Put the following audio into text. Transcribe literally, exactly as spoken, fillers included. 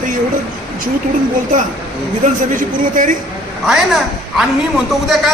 एवढं जीव तोडून बोलता, विधानसभेची पूर्वतयारी आहे ना. आणि मी म्हणतो उद्या काय.